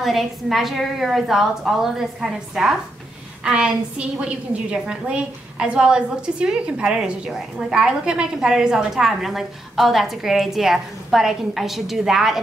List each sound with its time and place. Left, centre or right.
0.0 s a woman's voice: centre